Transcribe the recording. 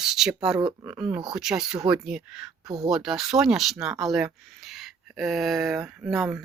Ще пару, ну, хоча сьогодні погода сонячна, але нам